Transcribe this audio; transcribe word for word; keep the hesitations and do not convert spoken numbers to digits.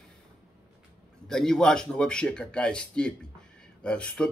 Да неважно вообще какая степень. сто.